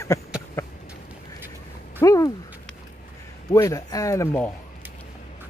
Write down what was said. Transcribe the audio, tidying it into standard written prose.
Where the animal?